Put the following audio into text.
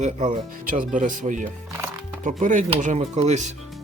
Але час бере своє. Попередньо вже ми колись.